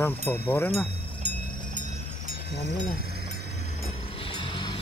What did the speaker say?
Rampa oborena, slomljena.